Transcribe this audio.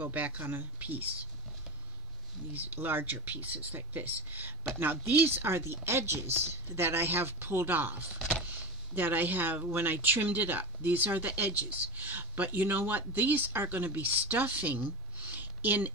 Go back on a piece. These larger pieces like this. But now these are the edges that I have pulled off, that I have when I trimmed it up. These are the edges. But you know what? These are going to be stuffing in.